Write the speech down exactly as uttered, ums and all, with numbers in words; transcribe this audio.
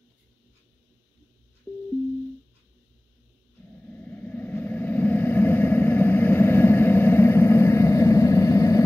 (no speech)